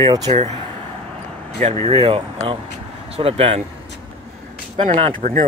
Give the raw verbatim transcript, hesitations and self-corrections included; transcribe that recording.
Realtor, you gotta be real. Well, that's what I've been. Been an entrepreneur.